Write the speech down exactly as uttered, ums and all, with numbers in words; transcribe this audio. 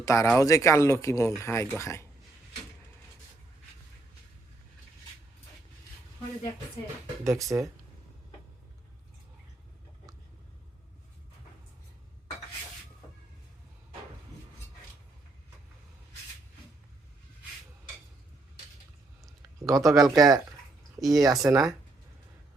তারাও যে কানলো কি মন, হাই গো হাই। দেখছে। দেখছে। গতকালকে ইয়ে আছে না।